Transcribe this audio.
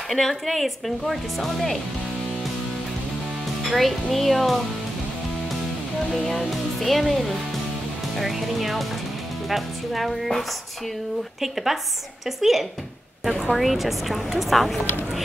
And now today it's been gorgeous all day. Great meal. Yummy, yummy salmon. We're heading out in about 2 hours to take the bus to Sweden. So Corey just dropped us off.